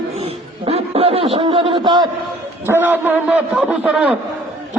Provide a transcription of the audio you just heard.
বিপ্লবী সংগ্রামী নেতা জনাব মোহাম্মদ আবু সরোয়ার।